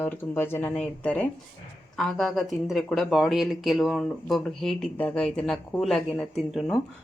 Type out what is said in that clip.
ತುಂಬ ಜನನೇ ಇರ್ತಾರೆ. ಆಗಾಗ ತಿಂದರೆ ಕೂಡ ಬಾಡಿಯಲ್ಲಿ ಕೆಲವೊಂದು ಒಬ್ಬೊಬ್ರಿಗೆ ಹೀಟ್ ಇದ್ದಾಗ ಇದನ್ನು ಕೂಲಾಗಿ ಏನೋ ತಿಂದ್ರೂ.